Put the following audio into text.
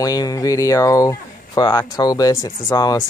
Halloween video for October since it's almost